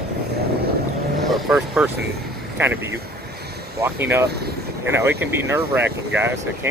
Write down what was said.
Or first person kind of view, walking up. You know, it can be nerve-wracking, guys. It